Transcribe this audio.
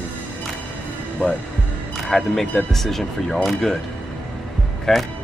But I had to make that decision for your own good, okay?